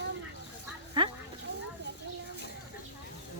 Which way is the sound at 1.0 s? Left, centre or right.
Centre.